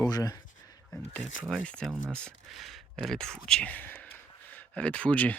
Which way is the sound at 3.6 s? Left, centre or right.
Left.